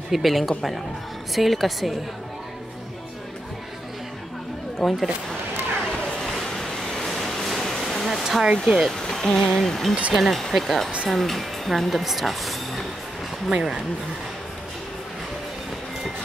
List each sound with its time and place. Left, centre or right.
0.1 s speech: centre
4.7 s speech: centre
6.3 s a sound: centre
8.2 s speech: centre
8.9 s speech: centre
13.5 s speech: centre